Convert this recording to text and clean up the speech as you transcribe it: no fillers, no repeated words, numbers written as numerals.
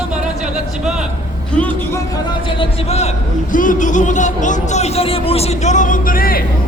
말하지 않았지만, 그 누가 가라 하지 않았지만, 그 누구보다 먼저 이 자리에 모이신 여러분들이.